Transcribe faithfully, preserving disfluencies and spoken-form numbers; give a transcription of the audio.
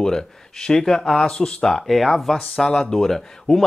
Chega a assustar, é avassaladora. Uma